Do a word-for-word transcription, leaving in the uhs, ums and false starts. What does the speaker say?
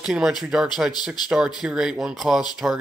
Kingdom Hearts three Dark Side, six star, tier eight, one cost, target.